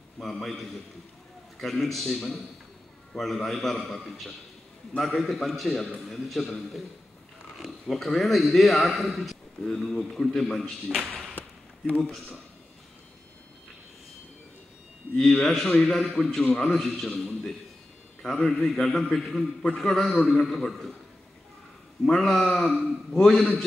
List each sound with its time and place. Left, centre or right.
0.2 s a man's voice: centre
7.9 s a man's voice: centre
10.6 s a man's voice: centre
11.3 s a sound: left
15.1 s a man's voice: centre
16.7 s a man's voice: centre
18.2 s a man's voice: centre
22.0 s a man's voice: centre